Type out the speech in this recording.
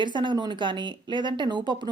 వేరుశనగ నూనె కానీ లేదంటే నువ్వుపప్పు.